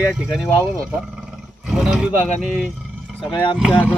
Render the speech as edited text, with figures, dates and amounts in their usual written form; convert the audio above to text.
या ठिकाणी वावर होता. वन विभागाने सगळ्या आमच्या.